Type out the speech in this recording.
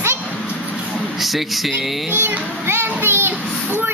16. 15,